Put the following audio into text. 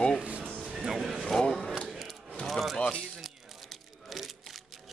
Oh. No. Oh. He's a bust.